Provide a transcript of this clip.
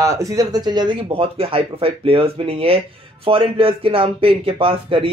इसी से पता चल जाता है कि बहुत कोई high profile players भी नहीं है। फॉरेन प्लेयर्स के नाम पे इनके पास करीब